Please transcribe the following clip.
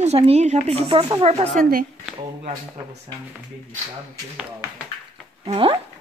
Ali, já pedi por favor pra acender. Ó, o lugarzinho pra você meditar, não tem igual. Hã?